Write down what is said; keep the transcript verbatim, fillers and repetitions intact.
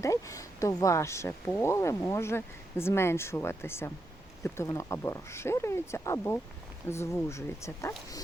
То ваше поле може зменшуватися. Тобто воно або розширюється, або звужується. Так?